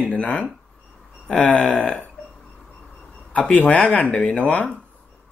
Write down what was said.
නම් අපි හොයාගන්න වෙනවා.